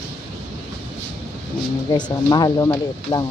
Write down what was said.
Ayan, guys, oh, mahal oh, maliit lang.